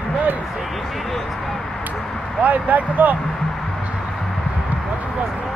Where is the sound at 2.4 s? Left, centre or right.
Right.